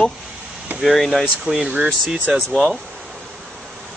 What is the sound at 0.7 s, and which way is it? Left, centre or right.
Speech, centre.